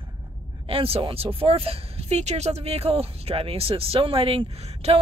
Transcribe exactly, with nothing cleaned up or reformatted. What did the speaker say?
And so on and so forth. Features of the vehicle: driving assist, zone lighting, tow.